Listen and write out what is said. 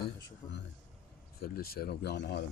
فلس روبيان هذا.